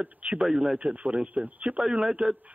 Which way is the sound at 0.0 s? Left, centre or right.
Right.